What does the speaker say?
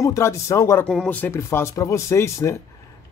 Como tradição, agora como eu sempre faço para vocês, né?